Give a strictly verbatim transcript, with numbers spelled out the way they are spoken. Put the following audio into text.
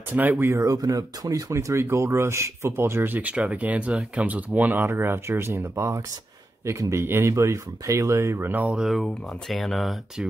Tonight we are opening up twenty twenty-three Gold Rush Football Jersey Extravaganza. Comes with one autographed jersey in the box. It can be anybody from Pele, Ronaldo, Montana, to